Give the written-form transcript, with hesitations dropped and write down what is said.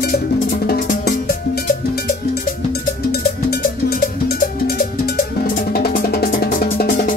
(no speech)